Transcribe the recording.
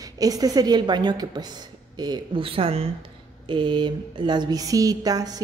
Este sería el baño que pues usan las visitas.